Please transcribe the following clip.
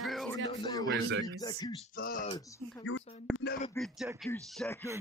Wait a sec. Deku's third. You would never be Deku's second.